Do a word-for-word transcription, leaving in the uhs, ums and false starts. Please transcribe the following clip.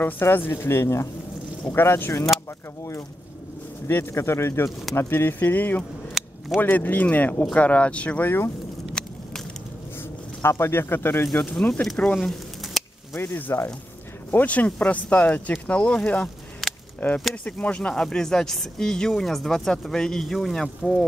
С разветвления укорачиваю на боковую ветвь, которая идет на периферию. Более длинные укорачиваю, а побег, который идет внутрь кроны, вырезаю. Очень простая технология. Персик можно обрезать с июня, с двадцатого июня по